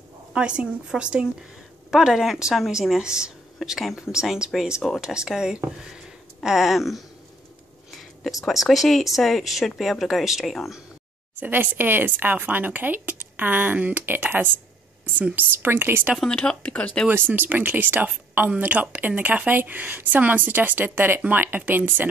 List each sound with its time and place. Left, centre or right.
0.3 s speech: centre
8.2 s speech: centre
11.3 s a woman's voice: right
16.3 s speech: centre
17.1 s a woman's voice: right